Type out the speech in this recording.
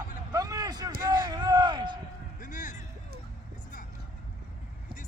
Та нижче вже граєш! Денис! Іди сюди. Іди.